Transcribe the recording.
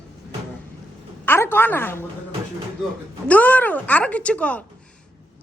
আরে ক না। দূর, আরো কিছু ক।